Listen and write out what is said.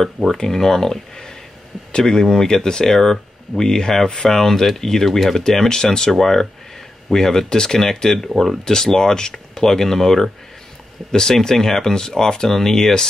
Working normally. Typically when we get this error, we have found that either we have a damaged sensor wire, we have a disconnected or dislodged plug in the motor. The same thing happens often on the ESC.